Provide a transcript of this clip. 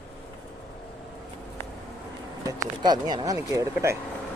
ചെറുക്കാ, നീ അനങ്ങാൻ നിൽക്കുക, എടുക്കട്ടെ.